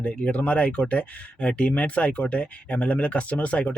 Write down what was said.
ലീഡർമാരായിക്കോട്ടെ, teammates ആയിക്കോട്ടെ, MLMലെ customers ആയിക്കോട്ടെ.